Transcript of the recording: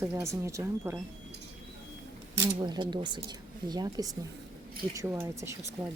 В'язані джемпери. На вигляд досить якісні. Відчувається, що в складі.